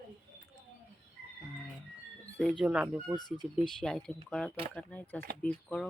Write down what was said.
সেই জন্য আমি বলছি যে বেশি আইটেম করার দরকার নাই, জাস্ট বিফ করো।